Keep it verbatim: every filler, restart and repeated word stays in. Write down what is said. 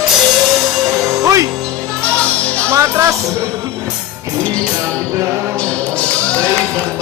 Uy! Matras!